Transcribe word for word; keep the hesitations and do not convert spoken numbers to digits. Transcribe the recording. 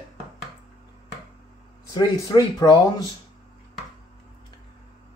Three, three prawns.